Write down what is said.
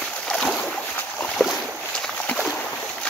(no speech)